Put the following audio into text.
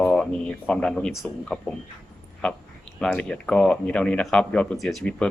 มีความดันโลหิตสูงครับผม ครับรายละเอียดก็มีเท่านี้นะครับ ยอดผู้เสียชีวิตเพิ่ม